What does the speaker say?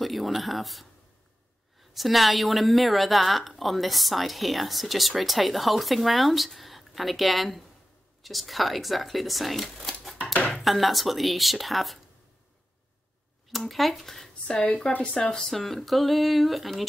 What you want to have. So now you want to mirror that on this side here. So just rotate the whole thing round, and again, just cut exactly the same. And that's what you should have. Okay, so grab yourself some glue and you